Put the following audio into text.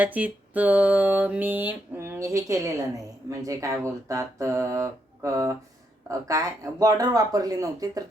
कदाचित मी हे केलेलं नाही, म्हणजे काय बोलतात, काय बॉर्डर वापरली नव्हती तर.